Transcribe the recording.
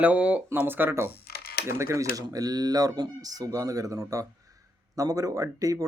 Hello, നമസ്കാരം കേട്ടോ. എന്തൊക്കെയാണ് വിശേഷം? എല്ലാവർക്കും സുഖമാണെന്ന് കരുതുന്നു കേട്ടോ. നമുക്കൊരു അടിപൊളി.